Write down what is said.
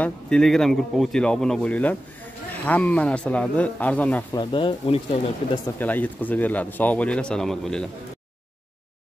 Telegram gruppa o'tinglar, obuna bo'linglar. Hamma narsalarni arzon narxlarda 12 ta viloyatga доставка lar yetkazib beriladi. Sog' bo'linglar, salomat bo'linglar.